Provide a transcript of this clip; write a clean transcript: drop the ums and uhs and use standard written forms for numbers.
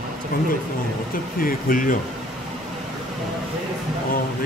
어차피 권력.